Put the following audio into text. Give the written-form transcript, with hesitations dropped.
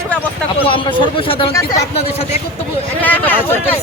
ব্যবস্থা করব। আমরা সর্বসাধারণ কিন্তু আপনাদের সাথে একত্র। হ্যাঁ।